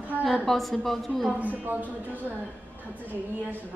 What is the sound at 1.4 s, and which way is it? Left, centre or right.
Speech, right.